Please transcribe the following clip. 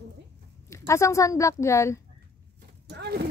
Asang sunblock, Jal?